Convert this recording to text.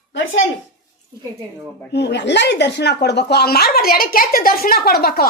ಗಡ್ಸೇನಿ. ಎಲ್ಲರಿಗೂ ದರ್ಶನ ಕೊಡ್ಬೇಕು. ಹಂಗ ಮಾಡ್ಬಾರ್ದು. ಎಡೆ ಕೆತ್ತಿ ದರ್ಶನ ಕೊಡ್ಬೇಕವ.